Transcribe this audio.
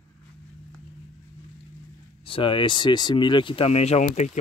Esse milho aqui também já vamos ter que